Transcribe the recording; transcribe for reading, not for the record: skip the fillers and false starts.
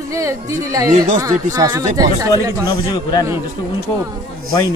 दिदीलाई निर्दोष जेठी सासू चाहिँ जस्तो अलिकति नबुझेको कुरा नि, जस्तो उनको बहिनी।